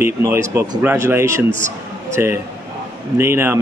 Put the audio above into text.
Beep noise, but congratulations to Lionel.